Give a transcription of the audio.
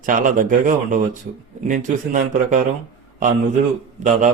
చాలా దగ్గరగా ఉండవచ్చు. నేను చూసిన దాని ప్రకారం ఆ నుదురు దాదాపు.